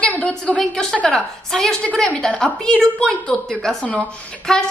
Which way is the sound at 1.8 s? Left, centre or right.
Left.